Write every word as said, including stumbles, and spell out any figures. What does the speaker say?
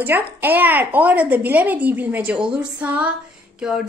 Olacak. Eğer o arada bilemediği bilmece olursa gördüğünüz